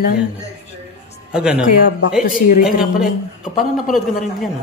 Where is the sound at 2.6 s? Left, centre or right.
Centre.